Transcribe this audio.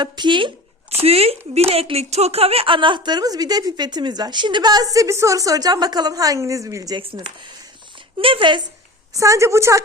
Pil, tüy, bileklik, toka ve anahtarımız, bir de pipetimiz var. Şimdi ben size bir soru soracağım. Bakalım hanginiz bileceksiniz. Nefes, sence bu uçak